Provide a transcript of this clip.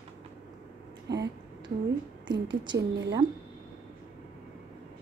1 2 3টি চেন নিলাম।